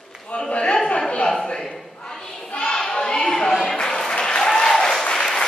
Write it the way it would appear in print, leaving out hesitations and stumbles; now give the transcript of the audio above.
Vorbăreața clasei. Alisa. Alisa.